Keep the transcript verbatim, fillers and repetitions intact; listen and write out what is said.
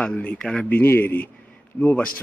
Carabinieri, nuova struttura.